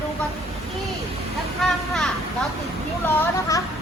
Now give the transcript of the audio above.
ดูกันที่ด้านข้างค่ะ เราติดคิ้วล้อนะคะ